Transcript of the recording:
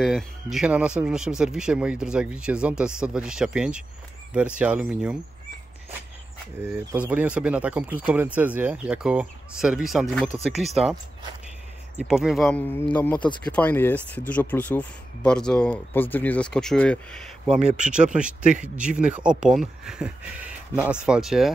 Dzisiaj na naszym serwisie, moi drodzy, jak widzicie, Zontes 125, wersja aluminium. Pozwoliłem sobie na taką krótką recenzję jako serwisant i motocyklista. I powiem Wam, no motocykl fajny jest, dużo plusów, bardzo pozytywnie zaskoczyła mnie przyczepność tych dziwnych opon na asfalcie.